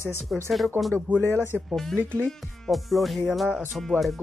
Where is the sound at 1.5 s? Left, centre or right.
Centre.